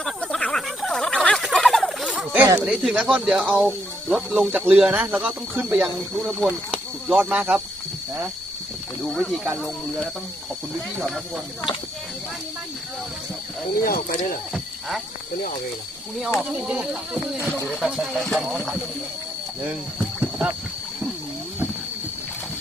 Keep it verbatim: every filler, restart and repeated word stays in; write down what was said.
เอ๊ะตอนนี้ถึงแล้วคนเดี๋ยวเอารถลงจากเรือนะ แล้วก็ต้องขึ้นไปยังนู่นนะพลสุดยอดมากครับนะเดี๋ยวดูวิธีการลงเรือนะต้องขอบคุณพี่ๆก่อนนะทุกคน พรุ่งนี้ออกไปได้เหรอ ฮะ พรุ่งนี้ออกเลยเหรอ พรุ่งนี้ออก หนึ่งครับ